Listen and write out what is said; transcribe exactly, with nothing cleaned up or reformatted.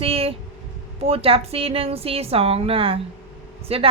สี่ ปูจับสี่หนึ่งสี่สองนะ เสียดาย